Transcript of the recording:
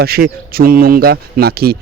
পাশে চুংনুঙ্গা নাকি।